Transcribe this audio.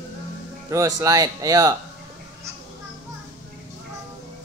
Terus slide, ayo.